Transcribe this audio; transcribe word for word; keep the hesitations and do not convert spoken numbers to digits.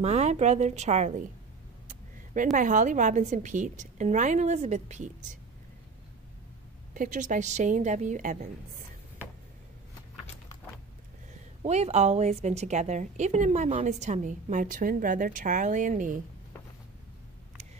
My Brother Charlie. Written by Holly Robinson Peete and Ryan Elizabeth Peete. Pictures by Shane W. Evans. We've always been together, even in my mommy's tummy, my twin brother Charlie and me.